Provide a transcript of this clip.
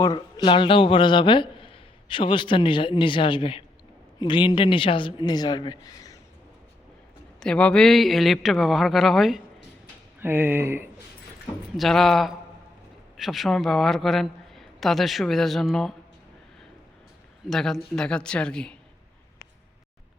লালটা উপরে যাবে, সবুজটা নিচে আসবে, গ্রিনটা নিচে আসবে। তো এভাবেই এই লিফটটা ব্যবহার করা হয়। যারা সবসময় ব্যবহার করেন তাদের সুবিধার জন্য দেখাচ্ছে আর কি।